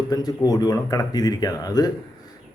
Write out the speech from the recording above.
25 കോടിയോളം കളക്ട് ചെയ്തിരിക്കുകയാണ്. അത്.